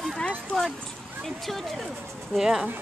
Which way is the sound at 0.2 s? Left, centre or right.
Centre.